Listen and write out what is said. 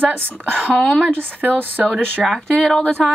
At home, I just feel so distracted all the time.